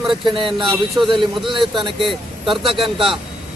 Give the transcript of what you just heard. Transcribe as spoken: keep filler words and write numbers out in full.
ಸಂರಕ್ಷಣೆಯನ್ನು ವಿಶ್ವದಲ್ಲಿ ಮೊದಲನೇ ಸ್ಥಾನಕ್ಕೆ ತರ್ತಕ್ಕಂಥ.